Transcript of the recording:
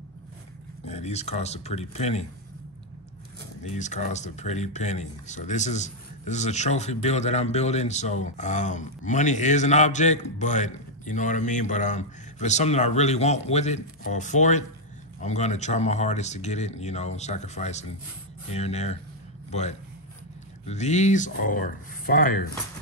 Yeah, these cost a pretty penny. These cost a pretty penny. So this is a trophy build that I'm building. So money is an object, but you know what I mean? But if it's something I really want with it or for it, I'm gonna try my hardest to get it, you know, sacrificing here and there. But these are fire.